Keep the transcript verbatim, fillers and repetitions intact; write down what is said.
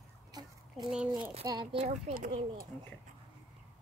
Opening it, Daddy, opening it. Okay.